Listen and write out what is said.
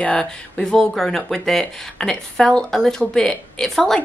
We've all grown up with it, and it felt a little bit, it felt like